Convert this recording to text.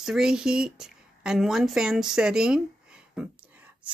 3 heat and 1 fan setting.